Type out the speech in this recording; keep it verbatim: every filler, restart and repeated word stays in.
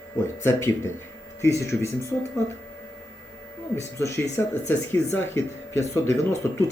Ой, це південь. тисяча вісімсот ват. Ну, вісімсот шістдесят, це схід-захід, п'ятсот дев'яносто. Тут.